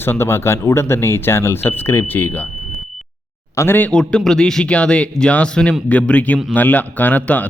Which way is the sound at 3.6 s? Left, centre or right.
Left.